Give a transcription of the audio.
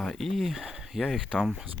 І я їх там